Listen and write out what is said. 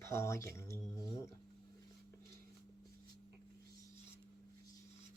พออย่างนี้